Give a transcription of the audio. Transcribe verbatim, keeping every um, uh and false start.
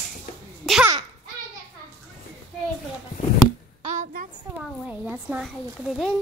Uh, that's the wrong way. That's not how you put it in.